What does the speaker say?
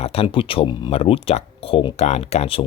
ท่านผู้ชมมารู้จักโครงการการส่ง